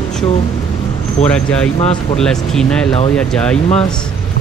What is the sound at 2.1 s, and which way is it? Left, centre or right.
Speech, centre.